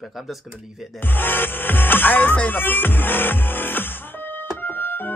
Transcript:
I'm just gonna leave it there. I ain't saying nothing.